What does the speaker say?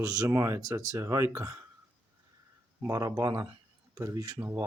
Зжимається ця гайка барабана первічного валу.